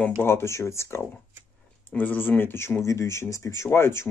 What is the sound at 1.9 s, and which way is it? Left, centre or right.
Speech, left.